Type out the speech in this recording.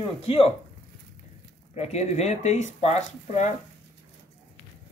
Aqui, ó, para que ele venha ter espaço para.